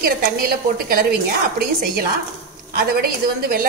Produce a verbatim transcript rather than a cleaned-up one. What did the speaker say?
தண்ணியில் போட்டு கிளறுவீங்க, அப்படியும் செய்யலாம். அதை விட இது வந்து வெள்ளை.